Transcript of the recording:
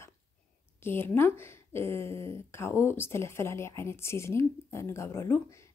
ጌርና ካብኡ ዝተፈላለየ ዓይነት seasoning ንገብረሉ።